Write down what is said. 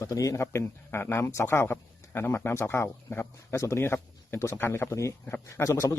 ส่วนตัวนี้นะครับเป็นน้ำซาวข้าวครับน้ำหมักน้ำซาวข้าวนะครับและส่วนตัวนี้นะครับเป็นตัวสำคัญเลยครับตัวนี้นะครับส่วนผสมทุก